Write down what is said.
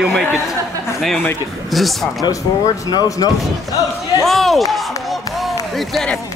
You'll make it. Now you'll make it. Just nose forwards, nose, nose. Whoa! He did it!